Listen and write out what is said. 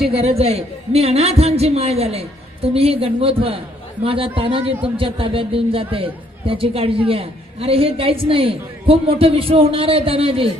गरज आहे. मी अनाथांची माय झाले, तुम्हीही गणवत व्हा. माझा तानाजी तुमच्या ताब्यात देऊन जाते, त्याची काळजी घ्या. अरे हे काहीच नाही, खूप मोठं विश्व होणार आहे तानाजी.